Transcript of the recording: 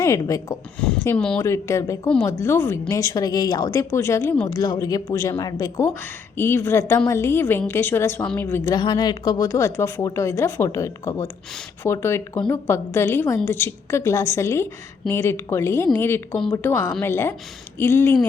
ಇಡಬೇಕು. ಈ ಮೂರು ಇಟ್ಟಿರಬೇಕು. ಮೊದಲು ವಿಘ್ನೇಶ್ವರಿಗೆ ಯಾವುದೇ ಪೂಜೆ ಆಗಲಿ ಮೊದಲು ಅವರಿಗೆ ಪೂಜೆ ಮಾಡಬೇಕು. ಈ ವ್ರತಮಲ್ಲಿ ವೆಂಕಟೇಶ್ವರ ಸ್ವಾಮಿ ವಿಗ್ರಹನ ಇಟ್ಕೋಬೋದು ಅಥವಾ ಫೋಟೋ ಇದ್ದರೆ ಫೋಟೋ ಇಟ್ಕೋಬೋದು. ಫೋಟೋ ಇಟ್ಕೊಂಡು ಪಕ್ಕದಲ್ಲಿ ಒಂದು ಚಿಕ್ಕ ಗ್ಲಾಸಲ್ಲಿ ನೀರಿಟ್ಕೊಳ್ಳಿ. ನೀರು ಇಟ್ಕೊಂಡ್ಬಿಟ್ಟು ಆಮೇಲೆ ಇಲ್ಲಿ.